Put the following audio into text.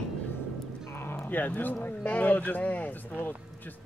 Yeah, just a little, just a little, just.